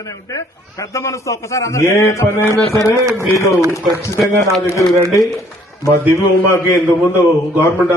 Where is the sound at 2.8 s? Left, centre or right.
Left.